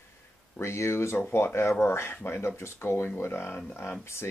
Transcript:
reuse or whatever. Might end up just going with an AMPC.